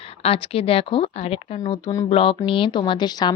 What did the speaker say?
আজকে দেখো আরেকটা নতুন ব্লগ নিয়ে তোমাদের সামনে।